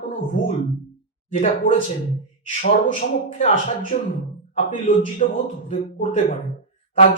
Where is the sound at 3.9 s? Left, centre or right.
Left.